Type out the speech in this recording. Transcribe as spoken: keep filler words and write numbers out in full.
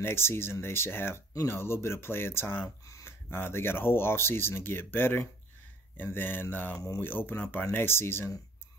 Next season, they should have, you know, a little bit of playing time. Uh, they got a whole off season to get better. And then um, when we open up our next season,